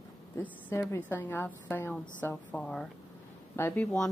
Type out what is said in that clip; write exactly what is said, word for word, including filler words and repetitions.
This is everything I've found so far. Maybe one.